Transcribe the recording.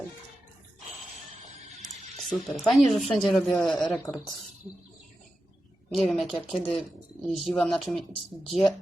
Super. Fajnie, że wszędzie robię rekord. Nie wiem, jak ja kiedy jeździłam na czym, gdzie.